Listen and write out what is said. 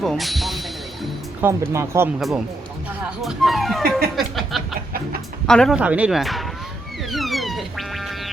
ผม คอมไปเลยอ่ะ คอมเป็นมาคอมครับผม โอ้โหรองเท้าอะ เอาแล้วโทรศัพท์อยู่นี่ด้วยนะ อยู่ที่มือเลย